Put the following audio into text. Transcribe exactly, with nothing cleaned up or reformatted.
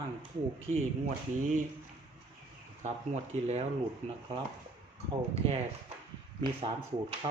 างคู่ขี้งวดนี้ ครับงวดที่แล้วหลุดนะครับ เข้าแค่ มีสามสูตรเข้า